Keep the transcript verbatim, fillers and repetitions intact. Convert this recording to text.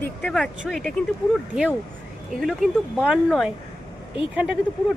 দেখতে পাচ্ছ এটা কিন্তু পুরো ঢেউ, এগুলো কিন্তু বান নয়, এইখানটা কিন্তু পুরো।